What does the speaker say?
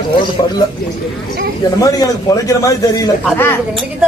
படல. என்ன மாதிரி எனக்கு பொழைக்கிற மாதிரி தெரியல. அது இன்னைக்கு.